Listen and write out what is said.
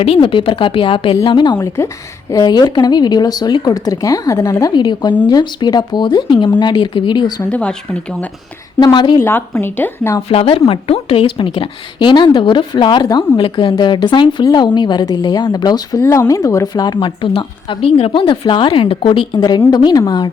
இந்த paper copy app எல்லாமே நான் உங்களுக்கு ஏற்கனவே வீடியோவில் சொல்லி கொடுத்துருக்கேன். அதனால தான் வீடியோ கொஞ்சம் ஸ்பீடாக போகுது. நீங்கள் முன்னாடி இருக்க வீடியோஸ் வந்து வாட்ச் பண்ணிக்கோங்க. இந்த மாதிரி லாக் பண்ணிவிட்டு நான் ஃப்ளவர் மட்டும் ட்ரேஸ் பண்ணிக்கிறேன். ஏன்னா அந்த ஒரு ஃப்ளார் தான் உங்களுக்கு அந்த டிசைன் ஃபுல்லாகவுமே வருது இல்லையா, அந்த ப்ளவுஸ் ஃபுல்லாகவுமே இந்த ஒரு ஃப்ளார் மட்டும்தான். அப்படிங்கிறப்போ இந்த ஃப்ளார் அண்ட் கொடி இந்த ரெண்டுமே நம்ம